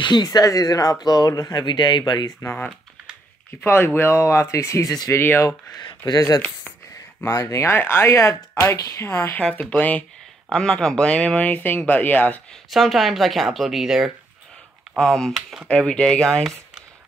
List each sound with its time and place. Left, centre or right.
0.0 s speech: left
3.6 s speech: left
5.8 s speech: left
7.2 s speech: left
8.1 s speech: left
9.6 s speech: centre
10.5 s speech: centre
12.7 s speech: centre
15.0 s speech: centre